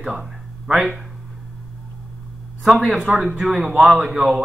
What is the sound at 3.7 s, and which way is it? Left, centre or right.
Speech, centre.